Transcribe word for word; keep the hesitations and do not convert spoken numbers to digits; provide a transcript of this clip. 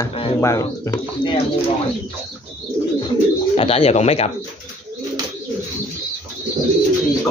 Mua ba. À, trả giờ còn mấy cặp?